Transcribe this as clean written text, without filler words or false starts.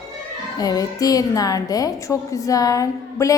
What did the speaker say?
Evet, diğeri nerede? Çok güzel. Black.